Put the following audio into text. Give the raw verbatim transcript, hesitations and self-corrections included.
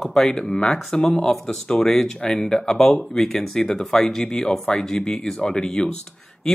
Occupied maximum of the storage, and above we can see that the five G B of five G B is already used.